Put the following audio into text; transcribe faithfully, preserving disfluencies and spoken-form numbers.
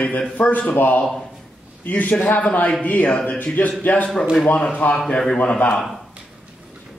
That first of all, you should have an idea that you just desperately want to talk to everyone about.